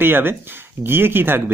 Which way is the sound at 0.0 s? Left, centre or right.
Right.